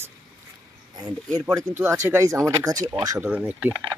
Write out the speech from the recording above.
And এরপরে কিন্তু আছে গাইজ আমাদের কাছে অসাধারণ একটি।